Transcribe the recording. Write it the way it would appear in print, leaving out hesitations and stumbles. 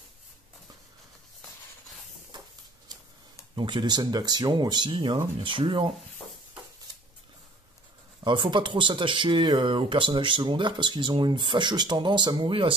Donc il y a des scènes d'action aussi, hein, bien sûr. Alors il ne faut pas trop s'attacher aux personnages secondaires parce qu'ils ont une fâcheuse tendance à mourir.